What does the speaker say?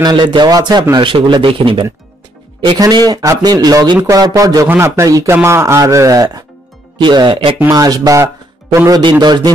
চ্যানেলে দেওয়া আছে, আপনারা সেগুলো দেখে নেবেন। এখানে আপনি লগ ইন করার পর যখন আপনার ইকামা আর 1 মাস বা 15 দিন 10 দিন।